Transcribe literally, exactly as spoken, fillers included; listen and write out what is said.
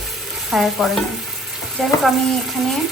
Higher করে নাই। যাই হোক, আমি এখানে।